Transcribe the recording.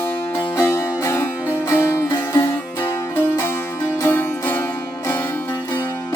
(no speech)